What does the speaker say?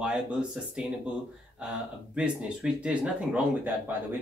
Viable, sustainable business, which there's nothing wrong with that, by the way.